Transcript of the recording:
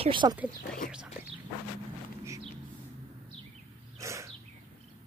Here's something. I hear something.